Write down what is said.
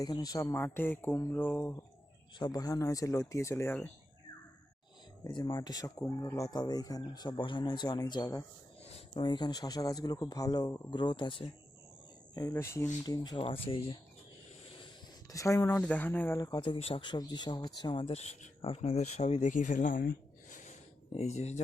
এখানে সব মাঠে কুমড়ো সব বসানো হয়েছে, লতিয়ে চলে যাবে। এই যে মাঠে সব কুমড়ো লতাবে, এইখানে সব বসানো হয়েছে অনেক জায়গায়। এবং এখানে শশা গাছগুলো খুব ভালো গ্রোথ আছে। এগুলো শিম টিম সব আছে। এই যে তো সবই মোটামুটি দেখানো হয়ে গেল কত কি শাকসবজি সব হচ্ছে আমাদের, আপনাদের সবই দেখিয়ে ফেললাম আমি। এই যে।